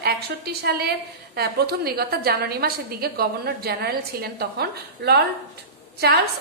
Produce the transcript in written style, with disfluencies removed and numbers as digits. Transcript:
61 সালের প্রথম দিকে অর্থাৎ জানুয়ারি মাসের দিকে গভর্নর জেনারেল ছিলেন তখন লর্ড চার্লস।